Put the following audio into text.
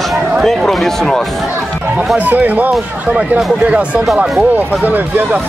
Compromisso nosso. A paz do Senhor, irmãos, estamos aqui na congregação da Lagoa, fazendo um evento.